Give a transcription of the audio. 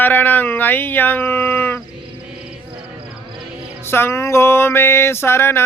Saraṇaṃ aññaṃ, saṅgho me saraṇaṃ.